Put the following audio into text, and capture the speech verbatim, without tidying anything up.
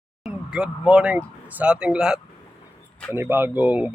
Good morning sa ating lahat. Panibagong